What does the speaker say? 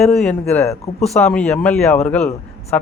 நேரு என்கிற குப்புசாமி எம்எல்ஏ அவர்கள்.